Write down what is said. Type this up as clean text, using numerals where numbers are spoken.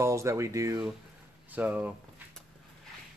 That we do. So.